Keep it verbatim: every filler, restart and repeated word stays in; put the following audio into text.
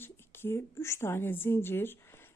iki, üç tane zincir.